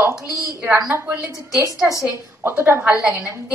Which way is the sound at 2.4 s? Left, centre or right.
Right.